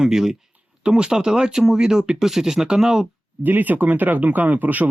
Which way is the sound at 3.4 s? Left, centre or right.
Right.